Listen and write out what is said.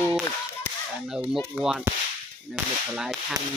ចនៅមុខវត្តនៅមុខសាលាឆាន់។